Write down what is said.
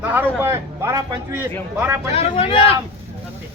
10 रुपये, 12 25, 12 25.